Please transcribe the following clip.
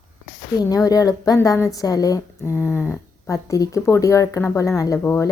പിന്നെ ഒരു എളുപ്പം എന്താണെന്ന് വെച്ചാൽ പത്തിരിക്ക് പൊടി കുഴക്കണ പോലെ നല്ലപോലെ.